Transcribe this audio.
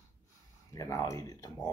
And I'll eat it tomorrow.